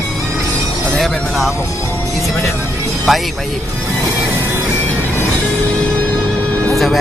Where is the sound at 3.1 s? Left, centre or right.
Centre.